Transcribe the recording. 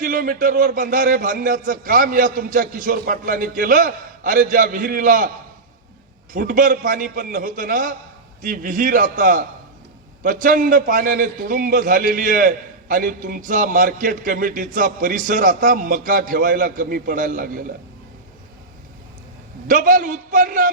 किलोमीटरवर बंधारे बांधण्याचं काम या तुमच्या किशोर पाटलांनी केलं. अरे, ज्या विहिरीला फुटभर पाणी पण नव्हतं ना, ती विहीर आता प्रचंड पाण्याने तुडुंब झालेली आहे आणि तुमचा मार्केट कमिटीचा परिसर आता मका ठेवायला कमी पडायला लागलेला आहे. डबल उत्पन्न.